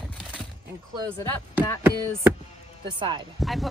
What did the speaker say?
And close it up. That is the side. I put